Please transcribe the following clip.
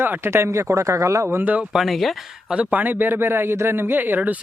At A ಟೈಮ್ಗೆ ಕೊಡೋಕ್ಕಾಗಲ್ಲ ಒಂದು ಪಾಣಿಗೆ. ಅದು ಪಾಣಿ ಬೇರೆ ಬೇರೆ ಆಗಿದ್ದರೆ ನಿಮಗೆ ಎರಡು.